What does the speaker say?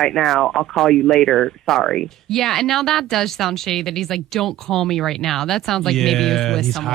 Right now. I'll call you later. Sorry. Yeah, and now that does sound shady that he's like, don't call me right now. That sounds like maybe he was with someone.